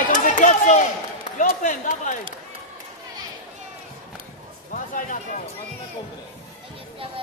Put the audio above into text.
Będzie kloczą! Jopem, dawaj! Uważaj na to, uważaj na kontrę.